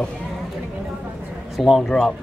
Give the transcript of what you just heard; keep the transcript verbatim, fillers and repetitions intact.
It's a long drop.